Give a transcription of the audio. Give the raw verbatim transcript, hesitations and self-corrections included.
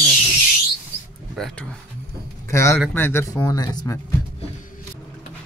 बैठो, ख्याल रखना, इधर फोन है इसमें।